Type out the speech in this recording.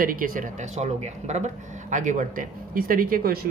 तरीके से रहता है, सॉल्व हो गया, बराबर। आगे बढ़ते हैं। इस तरीके को।